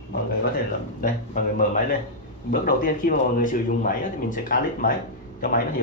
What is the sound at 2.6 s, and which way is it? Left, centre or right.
Speech, left.